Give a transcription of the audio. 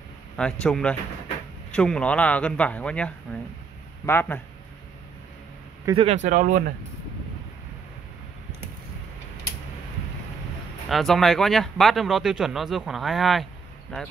Đây, chung đây. Chung của nó là gân vải các bác nhá. Đấy. Bát này. Kích thước em sẽ đo luôn này. Dòng này các bác nhá, bát em đo tiêu chuẩn nó rơi khoảng là 22. Đấy.